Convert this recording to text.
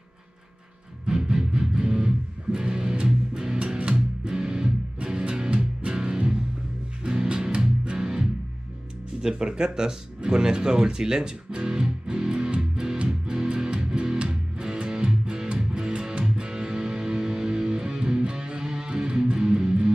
Si te percatas, con esto hago el silencio.